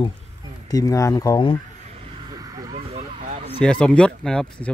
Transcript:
ทีมงานของ เสียสมยศนะครับ